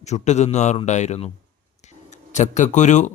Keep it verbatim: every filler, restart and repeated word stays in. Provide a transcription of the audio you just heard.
ചുട്ടു തിന്നാറുണ്ടായിരുന്നു. ചക്കക്കുരു.